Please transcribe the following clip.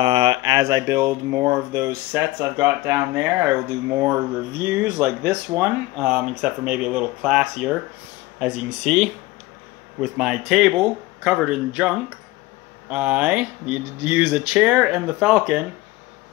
As I build more of those sets I've got down there, I will do more reviews like this one, except for maybe a little classier, as you can see, with my table covered in junk. I needed to use a chair and the Falcon.